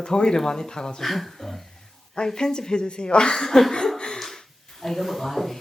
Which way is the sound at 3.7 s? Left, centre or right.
Centre.